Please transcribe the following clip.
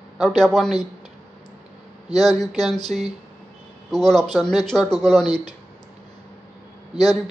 Now tap on it. Here you can see toggle option. Make sure toggle on it. Here you